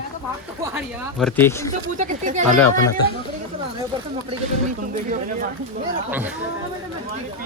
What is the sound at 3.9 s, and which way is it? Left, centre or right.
Speech, centre.